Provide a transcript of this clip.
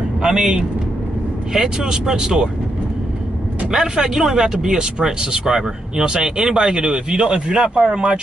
I mean, head to a Sprint store. Matter of fact, you don't even have to be a Sprint subscriber. You know what I'm saying? Anybody can do it. If you're not part of my